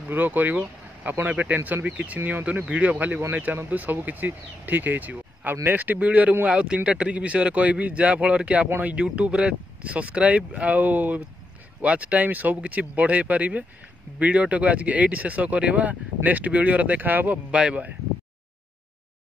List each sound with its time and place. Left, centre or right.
0.1 s speech: right
2.7 s speech: right
8.6 s speech: right
8.9 s speech: centre
17.5 s speech: centre